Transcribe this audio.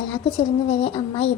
തലാക്ക് ചൊല്ലുന്നവരെ അമ്മായി.